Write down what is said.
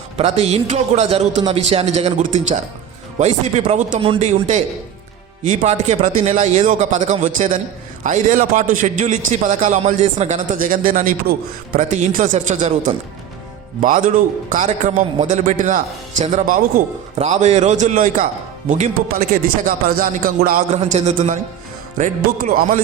ప్రతి ఇంట్లో కూడా జరుగుతున్న విషయాన్ని జగన్ గుర్తించారు. వైసీపీ ప్రభుత్వం నుండి ఉంటే ఈ పాటికే ప్రతి నెల ఏదో ఒక పథకం వచ్చేదని, 5 ఏళ్ల పాటు షెడ్యూల్ ఇచ్చి పథకాలు అమలు చేసిన ఘనత జగన్దేనని ఇప్పుడు ప్రతి ఇంట్లో చర్చ జరుగుతుంది. బాదుడు కార్యక్రమం మొదలుపెట్టిన చంద్రబాబుకు రాబోయే రోజుల్లో ఇక ముగింపు పలికే దిశగా ప్రజానికం కూడా ఆగ్రహం చెందుతుందని, రెడ్ బుక్లు అమలు.